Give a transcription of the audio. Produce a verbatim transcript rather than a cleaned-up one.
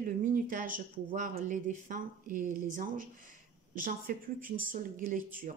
Le minutage pour voir les défunts et les anges, j'en fais plus qu'une seule lecture.